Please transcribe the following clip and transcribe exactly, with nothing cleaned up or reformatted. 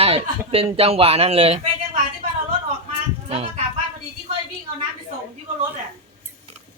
เป็นจังหวะนั้นเลย เป็นจังหวะที่มันเอารถออกมาแล้วก็กลับบ้านพอดีที่ค่อยวิ่งเอาน้ำไปส่งที่บนรถอ่ะ